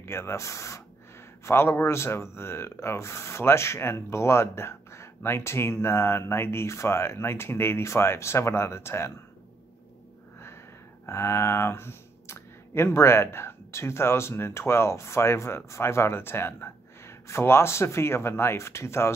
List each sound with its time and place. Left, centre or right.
0.0 s speech: left
11.1 s speech: left